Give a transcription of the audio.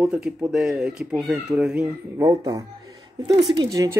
Outra que puder, que porventura vir voltar. Então é o seguinte, gente.